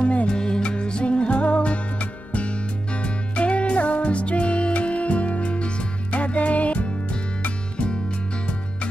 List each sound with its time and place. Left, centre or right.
0.0 s music: left
0.3 s music: left